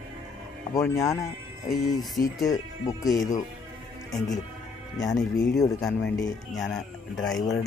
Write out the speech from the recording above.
അപ്പോൾ ഞാൻ ഈ സീറ്റ് ബുക്ക് ചെയ്തു എങ്കിലും ഞാൻ ഈ വീഡിയോ എടുക്കാൻ വേണ്ടി ഞാൻ ഡ്രൈവറുടെ.